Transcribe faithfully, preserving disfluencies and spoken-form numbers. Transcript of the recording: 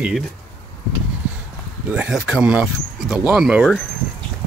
That I have coming off the lawnmower.